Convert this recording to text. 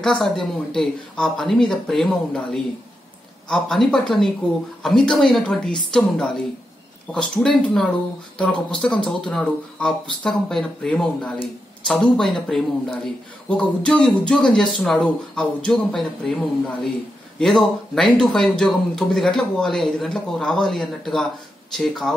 ఎట్లా సాధ్యము అంటే ఆ పని మీద ప్రేమ ఉండాలి, ఆ పని పట్ల నీకు అమితమైనటువంటి ఇష్టం ఉండాలి. ఒక స్టూడెంట్ ఉన్నాడు, తను ఒక పుస్తకం చదువుతున్నాడు, ఆ పుస్తకం పైన ప్రేమ ఉండాలి, చదువు పైన ప్రేమ ఉండాలి. ఒక ఉద్యోగి ఉద్యోగం చేస్తున్నాడు, ఆ ఉద్యోగం పైన ప్రేమ ఉండాలి. ఏదో 9 to 5 ఉద్యోగం, 9 గంటలకు పోవాలి, 5 గంటలకు రావాలి అన్నట్టుగా.